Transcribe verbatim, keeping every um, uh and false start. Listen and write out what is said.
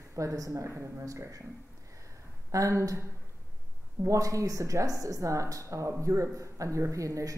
by this American administration. And what he suggests is that uh, Europe and European nations